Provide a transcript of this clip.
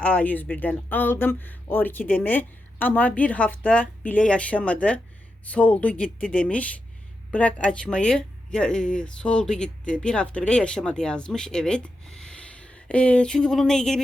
A101'den aldım orkidemi ama bir hafta bile yaşamadı. Soldu gitti demiş. Bırak açmayı, soldu gitti. Bir hafta bile yaşamadı yazmış. Evet. Çünkü bununla ilgili bir